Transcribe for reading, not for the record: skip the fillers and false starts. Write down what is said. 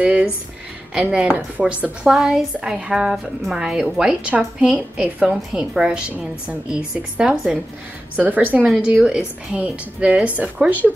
And then for supplies, I have my white chalk paint, a foam paintbrush, and some E6000. So the first thing I'm gonna do is paint this. Of course, you